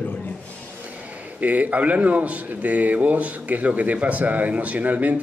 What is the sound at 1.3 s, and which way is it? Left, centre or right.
A man's voice, right.